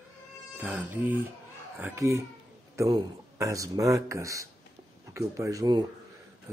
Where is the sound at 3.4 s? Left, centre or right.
Right.